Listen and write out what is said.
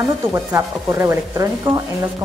Tu WhatsApp o correo electrónico en los